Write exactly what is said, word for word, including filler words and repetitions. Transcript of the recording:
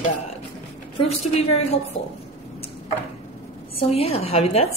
That proves to be very helpful. So yeah, having that